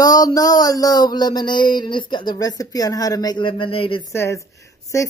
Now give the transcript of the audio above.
Y'all know I love lemonade, and it's got the recipe on how to make lemonade. It says 6